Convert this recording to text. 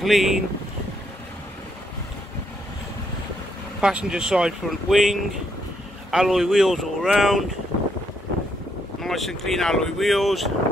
Clean. Passenger side front wing, alloy wheels all round, nice and clean alloy wheels.